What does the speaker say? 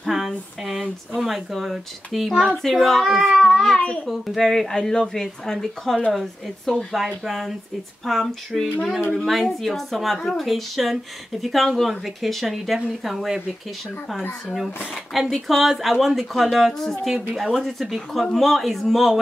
Pants, and oh my god, the material is beautiful. I love it, and the colors, it's so vibrant. It's palm tree, you know, reminds you of summer vacation. If you can't go on vacation, you definitely can wear vacation pants, you know. And because I want the color to still be, I want it to be more is more.